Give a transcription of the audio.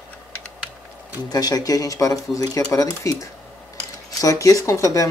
Encaixar aqui, a gente parafusa aqui a parada e fica. Só que esse computador é